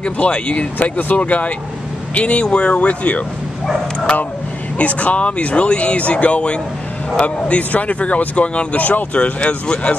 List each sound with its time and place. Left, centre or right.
0.0 s speech: left
0.7 s speech: left
4.7 s speech: left